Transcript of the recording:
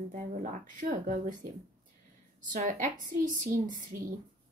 They were like, sure, go with him. So Act 3, Scene 3.